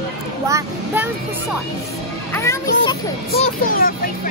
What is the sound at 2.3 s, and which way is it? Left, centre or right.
Children playing, centre.